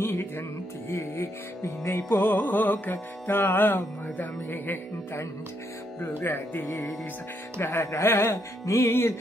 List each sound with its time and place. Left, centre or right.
0.0 s music: left
6.7 s speech: left
7.6 s music: left